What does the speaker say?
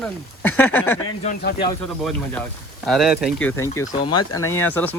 Friend zone સાથે આવશો તો બહુ જ મજા આવશે. અરે, thank you, thank you so much. અને અહીંયા સરસ.